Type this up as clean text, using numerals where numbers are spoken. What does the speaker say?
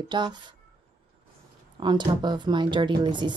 Off on top of my dirty Lazy.